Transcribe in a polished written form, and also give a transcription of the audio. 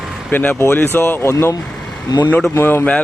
പിന്നെ പോലീസോ ഒന്നും മുന്നോട്ട്.